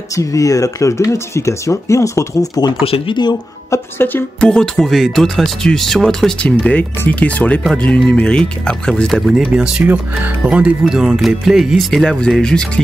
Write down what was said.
Activez la cloche de notification et on se retrouve pour une prochaine vidéo. A plus la team. Pour retrouver d'autres astuces sur votre Steam Deck, cliquez sur les du numérique, après vous êtes abonné bien sûr. Rendez-vous dans l'onglet Playlist et là vous allez juste cliquer.